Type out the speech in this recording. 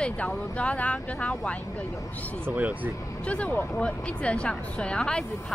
睡着了，我都要跟他玩一个游戏。什么游戏？就是我一直很想睡，然后他一直爬。